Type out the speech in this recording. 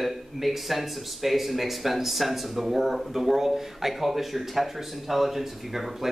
Make sense of space and make sense of the world. I call this your Tetris intelligence. If you've ever played